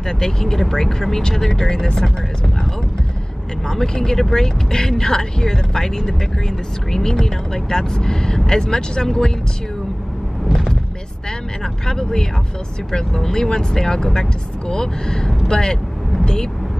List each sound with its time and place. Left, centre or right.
0.2 s speech: centre
3.6 s speech: centre
11.6 s speech: left